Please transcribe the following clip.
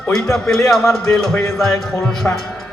ওইটা পেলে আমার দেল হয়ে যায় খোলসা।